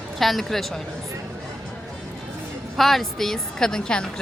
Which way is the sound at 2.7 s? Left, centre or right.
Centre.